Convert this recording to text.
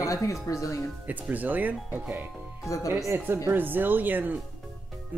I think it's Brazilian. It's Brazilian? Okay. It's a Brazilian.